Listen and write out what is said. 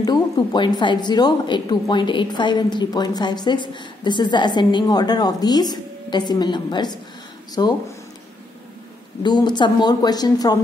2.50, 2.85 and 3.56. This is the ascending order of these decimal numbers. So do some more questions from